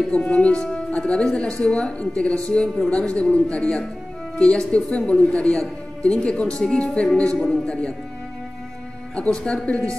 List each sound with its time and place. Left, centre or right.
0.1 s a man's voice: left
9.1 s speech: left